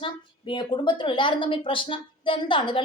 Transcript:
കുടുംബത്തിലുള്ള എല്ലാവരും തമ്മിൽ പ്രശ്നം, ഇതെന്താണ്?